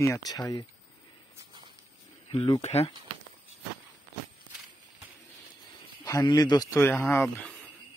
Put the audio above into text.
ही अच्छा ये लुक है। फाइनली दोस्तों यहाँ अब।